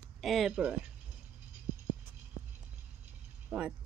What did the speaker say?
Ever. What?